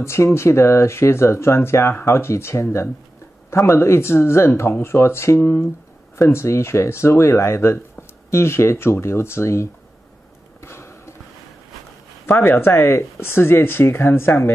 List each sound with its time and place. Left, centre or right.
0.0 s speech: left
10.6 s a sound: left
12.3 s speech: left